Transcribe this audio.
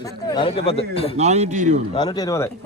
410. 420. 420.